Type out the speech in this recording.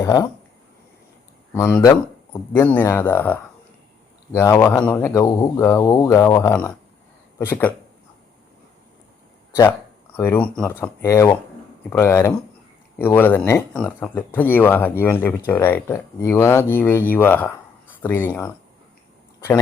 മന്ദം ഉദ്യന്നിനാദാഹ. ഗാവഹ എന്ന് പറഞ്ഞാൽ ഗൗഹു ഗാവൗ ഗാവഹ എന്ന പശുക്കൾ, ച അവരും എന്നർത്ഥം. ഏവം ഇപ്രകാരം ഇതുപോലെ തന്നെ എന്നർത്ഥം. ലബ്ധജീവാഹ ജീവൻ ലഭിച്ചവരായിട്ട്, ജീവാജീവേ ജീവാഹ സ്ത്രീലിംഗമാണ്.